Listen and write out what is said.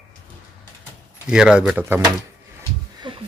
ఏ రాదు బేట తమ్ముని.